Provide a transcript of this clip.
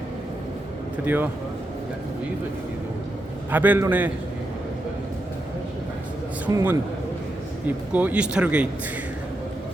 드디어 바벨론의 성문 입구 이슈타르 게이트.